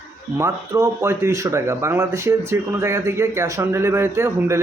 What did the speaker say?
মাত্র 3500 টাকা। বাংলাদেশের যে কোনো জায়গা থেকে ক্যাশ অন ডেলিভারিতে হোম ডেলিভারি।